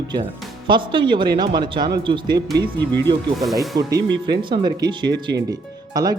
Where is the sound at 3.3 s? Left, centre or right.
Centre.